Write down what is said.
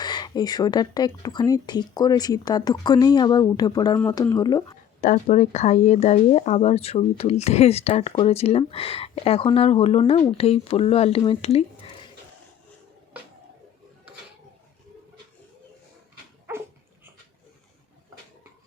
এই সোয়েটারটা একটুখানি ঠিক করেছি, ততক্ষণেই আবার উঠে পড়ার মতন হলো। তারপরে খাইয়ে দাইয়ে আবার ছবি তুলতে স্টার্ট করেছিলাম। এখন আর হলো না, উঠেই পড়লো আলটিমেটলি।